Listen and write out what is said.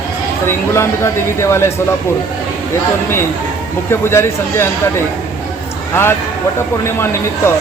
श्री हिंगुलांबिका देवी देवालय सोलापूर येथून मी मुख्य पुजारी संजय हंताटे. आज वटपौर्णिमा निमित्त.